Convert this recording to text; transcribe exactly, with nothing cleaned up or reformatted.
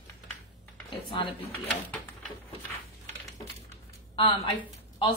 It's not a big deal. Um, I also